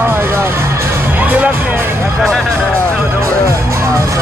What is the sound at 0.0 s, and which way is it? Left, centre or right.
Music, right.